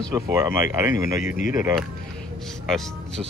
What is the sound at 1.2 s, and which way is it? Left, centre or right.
Speech, left.